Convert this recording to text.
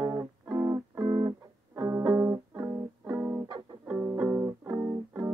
(no speech)